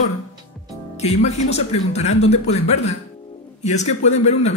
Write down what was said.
Que imagino se preguntarán dónde pueden verla. Y es que pueden ver una